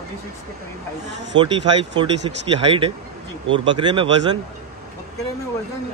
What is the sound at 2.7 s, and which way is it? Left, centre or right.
Speech, centre.